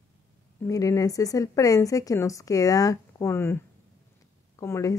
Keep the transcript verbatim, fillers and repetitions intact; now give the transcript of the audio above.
Miren, este es el prense que nos queda con, como les